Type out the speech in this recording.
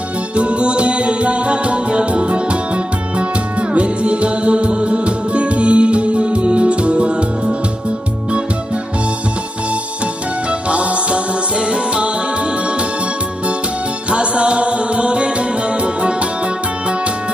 둥근 해를 바라보면 왠지 나도 모르게 기분이 좋아. 밥상새 마리 가사 없는 노래를 하고.